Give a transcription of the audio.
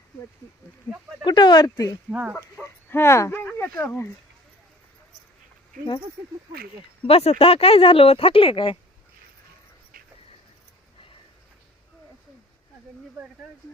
कुठं वरती? हा. बस आता काय झालं हो? थकले काय?